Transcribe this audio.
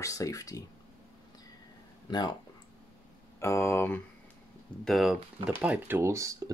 Safety. Now, the pipe tools.